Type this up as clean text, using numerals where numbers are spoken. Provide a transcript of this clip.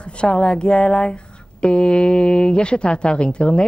אפשר להגיע אלייך? יש את האתר אינטרנט.